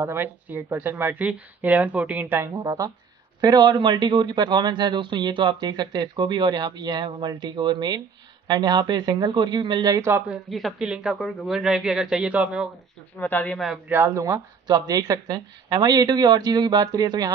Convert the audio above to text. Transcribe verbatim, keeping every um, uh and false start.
था भाई, sixty eight percent battery, eleven fourteen time हो रहा था। फिर और मल्टी कोर की परफॉर्मेंस है दोस्तों, ये तो आप देख सकते हैं इसको भी। और यहाँ पे ये है multi core main, and यहाँ पे सिंगल कोर की भी मिल जाएगी। तो आप इनकी सबकी लिंक आपको गूगल ड्राइव की अगर चाहिए तो आप मेरे को डिस्क्रिप्शन बता दिए, मैं डाल दूंगा, तो आप देख सकते हैं। एम आई ए टू की और चीज़ों की बात करिए तो यहाँ।